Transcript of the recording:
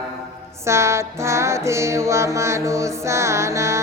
Satthā devamanussānaṃ